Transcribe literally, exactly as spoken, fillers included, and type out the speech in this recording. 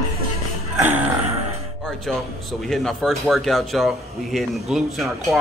All right, y'all. So we hitting our first workout, y'all. We hitting glutes and our quads.